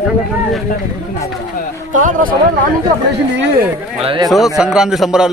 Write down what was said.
So Sankranti సంబరాలు.